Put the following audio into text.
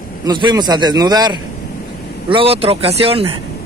Nos fuimos a desnudar. Luego otra ocasión.